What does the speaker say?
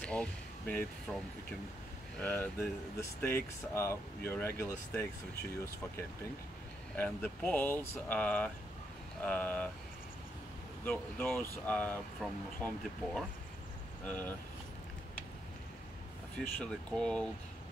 All made from, you can, the stakes are your regular stakes which you use for camping, and the poles are those are from Home Depot, officially called